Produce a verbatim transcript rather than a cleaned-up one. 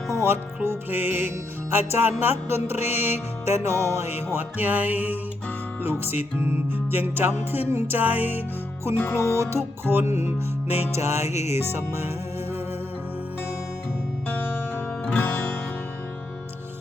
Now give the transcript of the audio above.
ฮอดครูเพลง อาจารย์นักดนตรี แต่น้อยฮอดใหญ่ ลูกศิษย์ยังจำขึ้นใจ คุณครูทุกคนในใจเสมอ